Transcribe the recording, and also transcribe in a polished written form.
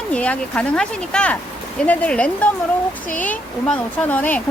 예약이 가능하시니까 얘네들 랜덤으로 혹시 55,000원에.